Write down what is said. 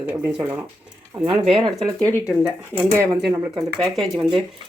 அப்படின்னு சொல்லணும். அதனால் வேறு இடத்துல தேடிட்டு இருந்தேன், எங்கே வந்து நம்மளுக்கு அந்த பேக்கேஜ் வந்து.